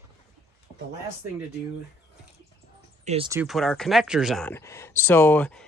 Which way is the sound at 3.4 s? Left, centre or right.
Centre.